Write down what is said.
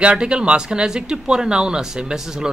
Article, মাঝখানে adjective, পরে noun আছে। মেসেজ হলো।